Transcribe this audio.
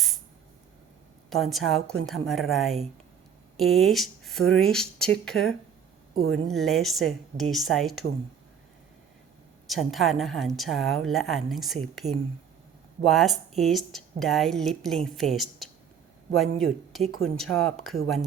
ตอนเช้าคุณทำอะไร Ich frühstücke und lese die Zeitung. ฉันทานอาหารเช้าและอ่านหนังสือพิมพ์ Was ist dein Lieblingsfest? วันหยุดที่คุณชอบคือวัน